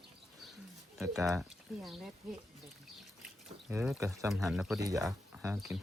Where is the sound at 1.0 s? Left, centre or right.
Centre.